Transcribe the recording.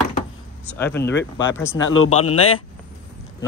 So open the rip by pressing that little button there.